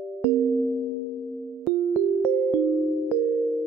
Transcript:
(no speech)